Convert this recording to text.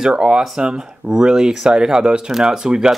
These are awesome. Really excited how those turned out. So we've got